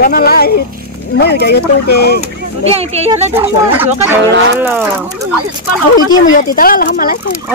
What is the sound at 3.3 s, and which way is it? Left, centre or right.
Speech, centre.